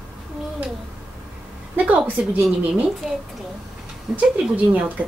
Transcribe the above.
Мими. На колко си години, Мими? 4. На 4 години. Откъде?